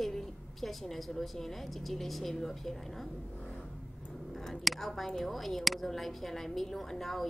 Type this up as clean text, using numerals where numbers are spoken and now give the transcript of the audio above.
ပြီးဖြတ်ရှင်တယ်ဆိုလို့ရှိရင်လည်းကြီးကြီးလေးရှည်ပြီးတော့ဖြတ်လိုက်နော်။ဒီအောက်ပိုင်းတွေကိုအရင်ဦးဆုံးလိုက်ဖြတ်လိုက်မီလွန်အနာကို။